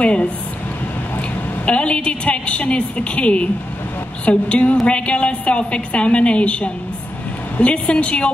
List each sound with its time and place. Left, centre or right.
0.0 s a woman's voice: left
1.7 s a woman's voice: left